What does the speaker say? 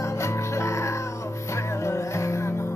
Cloud fell.